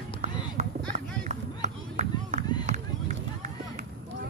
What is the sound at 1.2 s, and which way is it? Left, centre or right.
Run, right.